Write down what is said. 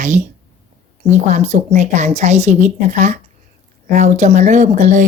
มีความสุขในการใช้ชีวิตนะคะ เราจะมาเริ่มกันเลย